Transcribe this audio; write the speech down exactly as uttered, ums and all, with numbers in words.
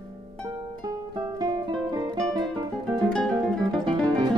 (no speech)